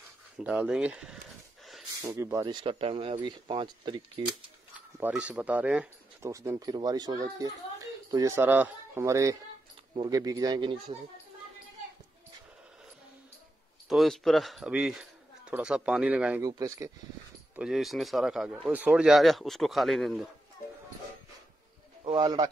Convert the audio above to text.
डाल देंगे, क्योंकि बारिश का टाइम है। अभी 5 तारीख की बारिश बता रहे हैं, तो उस दिन फिर बारिश हो जाती है, तो ये सारा हमारे मुर्गे भीग जाएंगे नीचे से। तो इस पर अभी थोड़ा सा पानी लगाएंगे ऊपर इसके, तो ये इसने सारा खा गया। और छोड़ जा रहा, उसको खा लेने दो। वो लड़ा।